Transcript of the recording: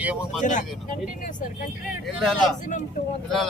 ಮಾತಾಡಿದ್ದೀವಿ ನಾವು. Continue sir, continue. ಇಲ್ಲ. Maximum 2. ಇಲ್ಲ.